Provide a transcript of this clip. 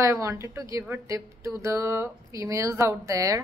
I wanted to give a tip to the females out there.